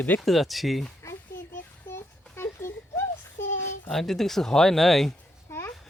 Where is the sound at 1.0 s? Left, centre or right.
Left.